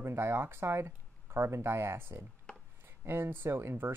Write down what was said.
Carbon dioxide, carbon diacid. And so